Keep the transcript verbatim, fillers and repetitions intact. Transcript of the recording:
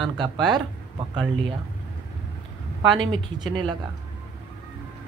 का पैर पकड़ लिया, पानी में खींचने लगा।